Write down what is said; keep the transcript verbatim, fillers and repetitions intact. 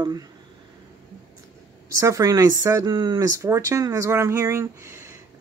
Suffering a sudden misfortune is what I'm hearing.